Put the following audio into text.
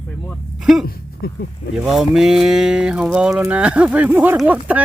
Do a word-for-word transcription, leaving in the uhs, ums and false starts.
ไฟหมด อย่าเว้าแม่เฮาเว้าแล้วนะ ไฟหมดหมดตาย.